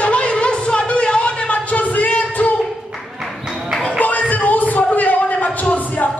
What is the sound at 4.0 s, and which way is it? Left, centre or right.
Music, left.